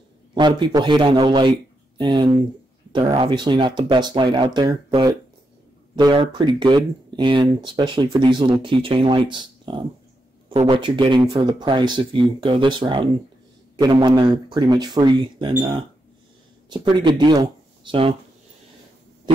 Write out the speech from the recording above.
A lot of people hate on Olight, and they're obviously not the best light out there, but they are pretty good, and especially for these little keychain lights, for what you're getting for the price, if you go this route and get them when they're pretty much free, then it's a pretty good deal. So.